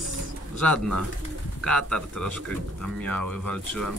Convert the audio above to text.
Żadna. Katar troszkę tam miały, walczyłem.